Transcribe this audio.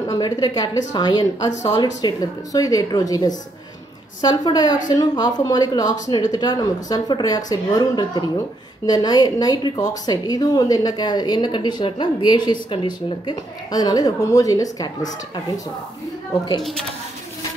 நம்ம எடுத்துகிற catalyst iron, அது solid ஸ்டேட்டில் இருக்குது. ஸோ இது heterogeneous. Sulphur tie ஆக்சைடும் half molecule oxygen எடுத்துட்டா நமக்கு சல்ஃபர் டை ஆக்சைடு வரும்ன்றது தெரியும். இந்த நைட்ரிக் ஆக்சைடு இதுவும் வந்து என்ன கண்டிஷன் இருக்குன்னா கேஷியஸ் கண்டிஷனில் இருக்குது. அதனால இது ஹோமோஜீனஸ் கேட்டலிஸ்ட் அப்படின்னு சொல்கிறோம். ஓகே.